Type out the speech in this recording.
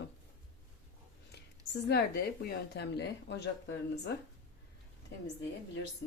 Sizler de bu yöntemle ocaklarınızı temizleyebilirsiniz.